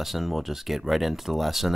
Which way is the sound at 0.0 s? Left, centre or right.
Centre.